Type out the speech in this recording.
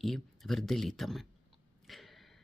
і верделітами.